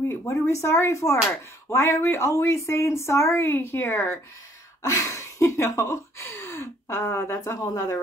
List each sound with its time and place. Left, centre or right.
0.1 s speech: left
4.8 s speech: left